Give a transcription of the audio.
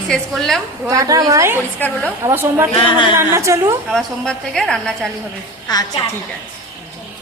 শেষ করলাম, ধোয়া ধুয়ি সব টাটা ভাই। পরিষ্কার হলো। আবার সোমবার থেকে আমাদের রান্না চালু। আবার সোমবার থেকে রান্না চালু হবে। আচ্ছা, ঠিক আছে।